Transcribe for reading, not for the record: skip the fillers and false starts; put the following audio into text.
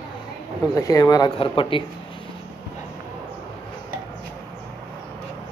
तो देखिए हमारा घर पट्टी।